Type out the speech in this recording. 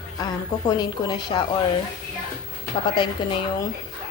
Kukunin ko na siya or papatayin ko na yung